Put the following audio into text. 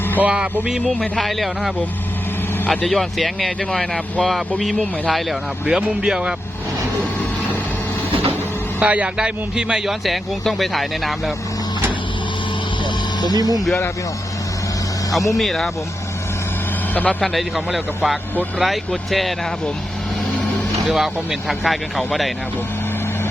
เพราะว่าบ่มีมุมให้ถ่ายแล้วนะครับผม อาจจะย้อนแสงแน่จังหน่อยนะครับเพราะว่าบ่มีมุมให้ถ่ายแล้วนะครับ เหลือมุมเดียวครับ ถ้าอยากได้มุมที่ไม่ย้อนแสงคงต้องไปถ่ายในน้ำแล้วครับ บ่มีมุมเหลือแล้วครับพี่น้อง เอามุมนี้แหละครับผม สำหรับท่านใดที่เข้ามาแล้วก็ฝากกดไลค์กดแชร์นะครับผม หรือว่าคอมเมนต์ทักทายกันเข้ามาได้นะครับผม